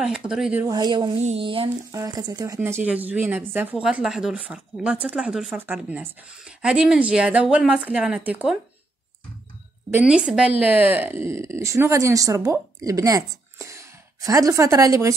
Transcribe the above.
راه يقدروا يديروها يوميا، راه كتعطي واحد النتيجة زوينة بزاف وغتلاحظوا الفرق، والله تلاحظوا الفرق البنات. هذه من جهة، هذا هو الماسك اللي غنعطيكم. بالنسبة شنو غادي نشربوا البنات في هذه الفترة اللي بغيتو.